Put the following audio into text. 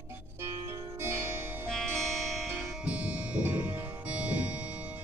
(no speech)